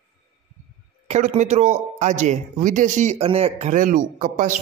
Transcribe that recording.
ખેડૂત મિત્રો, આજે વિદેશી અને ઘરેલું કપાસ.